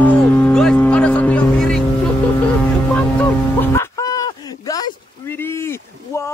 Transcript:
Guys, ada satu yang miring. Mantul. Guys, widih. Wow.